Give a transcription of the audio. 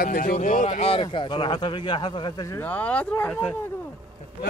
شوفوا تعارك. والله حطها في القاع، حطها. لا لا تروح.